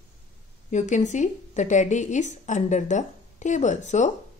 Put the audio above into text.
You can see the teddy is under the table. So